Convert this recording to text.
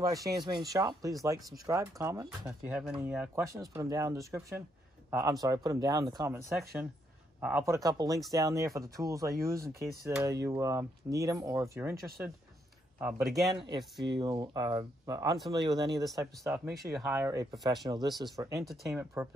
By Shane's Maine Shop. Please like, subscribe, comment. If you have any questions, put them down in the description. I'm sorry, put them down in the comment section. I'll put a couple links down there for the tools I use in case you need them or if you're interested. But again, if you are unfamiliar with any of this type of stuff, make sure you hire a professional. This is for entertainment purposes.